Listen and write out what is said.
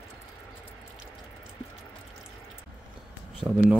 So the